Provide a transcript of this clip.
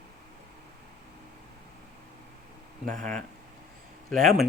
นะฮะ แล้วเหมือน